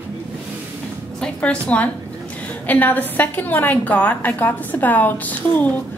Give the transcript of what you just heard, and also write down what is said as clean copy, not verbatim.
It's my first one. And now the second one I got this about two.